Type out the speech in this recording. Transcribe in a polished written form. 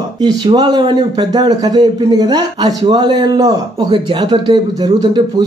ఈ శివాలయం అని పెద్ద ఆవిడ కథ చెప్పింది కదా, ఆ శివాలయంలో ఒక జాతర టైపు జరుగుతుంటే పూజ.